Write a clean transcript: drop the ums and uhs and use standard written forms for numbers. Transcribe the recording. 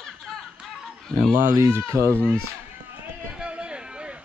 And a lot of these are cousins.